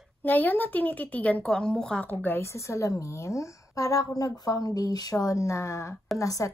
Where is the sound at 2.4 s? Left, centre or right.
Left.